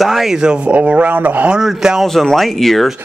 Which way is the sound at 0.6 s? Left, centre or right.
Right.